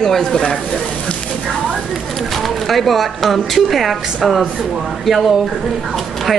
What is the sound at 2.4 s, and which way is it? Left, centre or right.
Speech, centre.